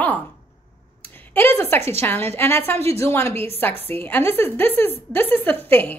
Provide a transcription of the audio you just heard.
Wrong. It is a sexy challenge, and at times you do want to be sexy. And this is the thing.